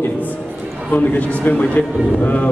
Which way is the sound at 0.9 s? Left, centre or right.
Left.